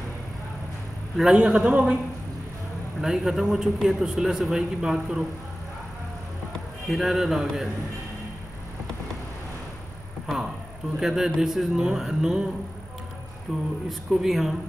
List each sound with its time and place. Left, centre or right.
1.1 s a man's voice: centre
3.0 s a man's voice: centre
6.9 s a man's voice: centre
10.2 s a man's voice: centre
13.5 s a man's voice: centre